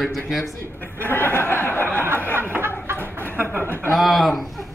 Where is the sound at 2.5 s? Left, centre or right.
Right.